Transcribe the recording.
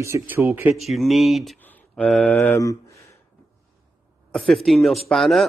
Basic toolkit, you need a 15mm spanner.